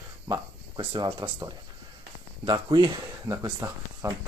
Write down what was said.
Ma questa è un'altra storia. Da qui, da questa fantastica